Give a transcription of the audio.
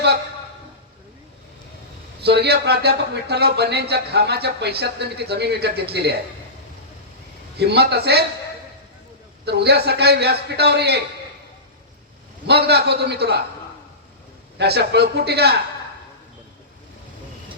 बघ, स्वर्गीय प्राध्यापक विठ्ठलराव बन्नेंच्या घामाच्या पैशात मी ती जमीन विकत घेतलेली आहे. हिंमत असेल तर उद्या सकाळी व्यासपीठावर ये, मग दाखवतो मी तुला. अशा पळपुटी का.